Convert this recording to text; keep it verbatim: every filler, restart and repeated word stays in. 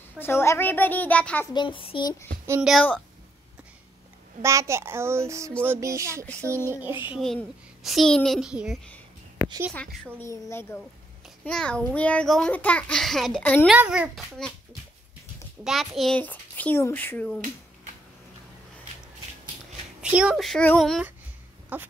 So everybody that has been seen in the battles will be seen, seen, seen in here. She's actually Lego. Now we are going to add another plant. That is Fume Shroom. Fume Shroom, of